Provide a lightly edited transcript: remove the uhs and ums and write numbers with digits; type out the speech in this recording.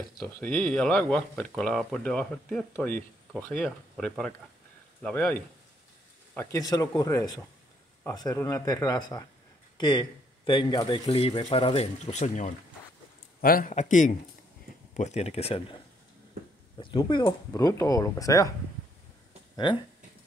Esto, sí, al agua, percolaba por debajo del tiesto y cogía por ahí para acá. ¿La ve ahí? ¿A quién se le ocurre eso? Hacer una terraza que tenga declive para adentro, señor. ¿Ah? ¿A quién? Pues tiene que ser estúpido, bruto o lo que sea. ¿Eh?